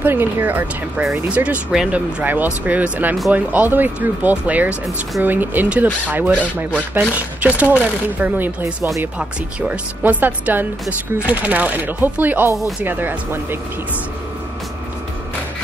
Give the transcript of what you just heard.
Putting in here are temporary. These are just random drywall screws, and I'm going all the way through both layers and screwing into the plywood of my workbench just to hold everything firmly in place while the epoxy cures. Once that's done, the screws will come out and it'll hopefully all hold together as one big piece.